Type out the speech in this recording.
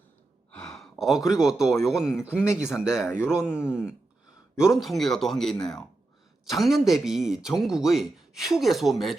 그리고 또 요건 국내 기사인데 요런 통계가 또 한 개 있네요. 작년 대비 전국의 휴게소